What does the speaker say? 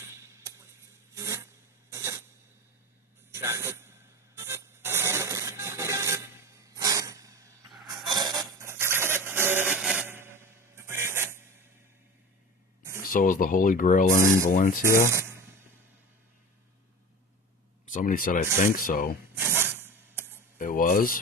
So is the Holy Grail in Valencia? Somebody said I think so. It was?